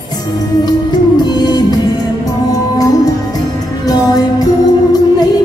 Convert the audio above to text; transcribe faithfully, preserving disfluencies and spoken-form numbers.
夜望來伴你。